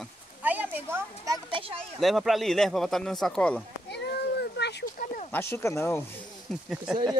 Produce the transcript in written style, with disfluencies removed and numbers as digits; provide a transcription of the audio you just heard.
Aí, amigo, ó, pega o peixe aí, ó. Leva pra ali, leva pra botar na sacola. Não machuca não. Machuca não. Isso aí.